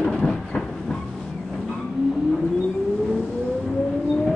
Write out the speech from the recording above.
(no speech)